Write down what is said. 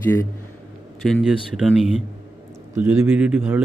যে চেঞ্জেস সেটা নিয়ে। তো যদি ভিডিওটি ভালো।